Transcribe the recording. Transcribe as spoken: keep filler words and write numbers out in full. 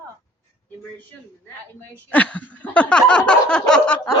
Immersion na. Ah, immersion.